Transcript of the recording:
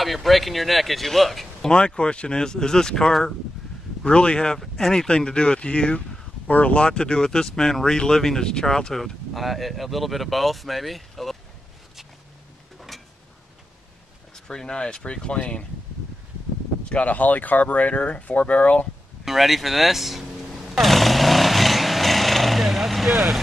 You're breaking your neck as you look. My question is, does this car really have anything to do with you, or a lot to do with this man reliving his childhood? A little bit of both, maybe. A little. It's pretty nice, pretty clean. It's got a Holley carburetor, 4-barrel. I'm ready for this? Okay, that's good.